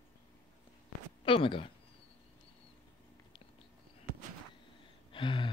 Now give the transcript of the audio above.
Oh my god.